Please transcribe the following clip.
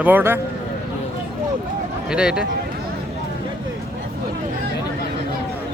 বড়টা এটা এটা।